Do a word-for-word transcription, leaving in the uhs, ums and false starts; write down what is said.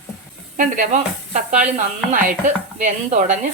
കണ്ടില്ലേ? അപ്പം തക്കാളി നന്നായിട്ട് വെന്തുടഞ്ഞ്.